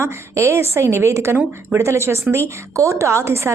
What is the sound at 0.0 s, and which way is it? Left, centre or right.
Speech, right.